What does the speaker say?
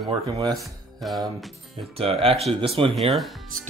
Working with. Actually, this one here is